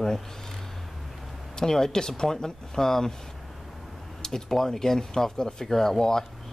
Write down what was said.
Anyway, disappointment. It's blown again. I've got to figure out why.